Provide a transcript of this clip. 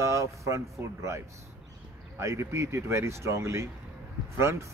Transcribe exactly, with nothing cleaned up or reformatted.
Front foot drives. I repeat it very strongly. Front.